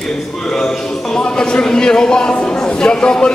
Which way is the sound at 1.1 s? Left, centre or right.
Centre.